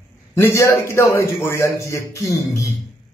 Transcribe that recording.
Ne gye yalabikidde awo nti oyo nti ye king.